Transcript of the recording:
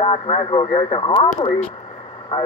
Maxwell Jason Hopley.